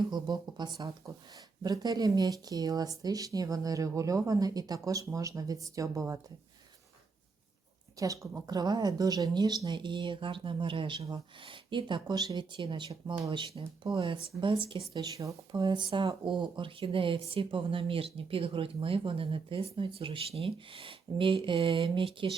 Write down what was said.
Глибоку посадку. Бретелі м'які і еластичні, вони регульовані і також можна відстьобувати. Тяжко покриває дуже ніжне і гарне мереживо. І також відтіночок молочний. Пояс без кісточок. Пояса у орхідеї всі повномірні під грудьми, вони не тиснуть, зручні, м'які.